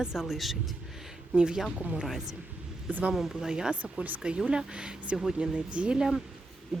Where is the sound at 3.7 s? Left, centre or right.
Right.